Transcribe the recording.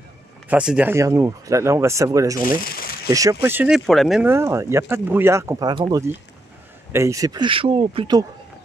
Enfin, c'est derrière nous. Là, on va savourer la journée. Et je suis impressionné, pour la même heure, il n'y a pas de brouillard comparé à vendredi. Et il fait plus chaud plus tôt.